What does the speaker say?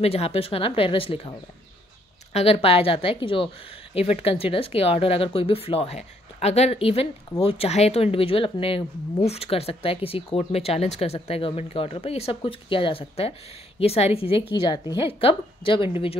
में जहाँ पे उसका नाम टेररिस्ट लिखा हुआ है। अगर पाया जाता है कि जो if it considers कि ऑर्डर अगर कोई भी फ्लॉ है, तो अगर इवन वो चाहे तो इंडिविजुअल अपने मूव कर सकता है, किसी कोर्ट में चैलेंज कर सकता है गवर्नमेंट के ऑर्डर पर। ये सब कुछ किया जा सकता है, ये सारी चीज़ें की जाती हैं कब, जब इंडिविजुअल।